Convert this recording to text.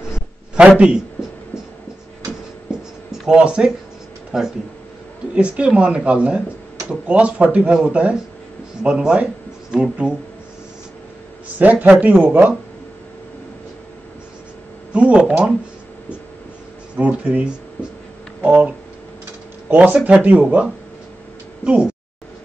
30, cosec 30। तो इसके मान निकालना है, तो cos 45 होता है 1/√2, sec 30 होगा 2/√3 और cosec 30 होगा 2।